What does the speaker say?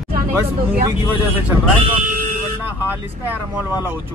बस मूवी की वजह से चल रहा है, वरना हाल इसका एरामॉल वाला हो चुका।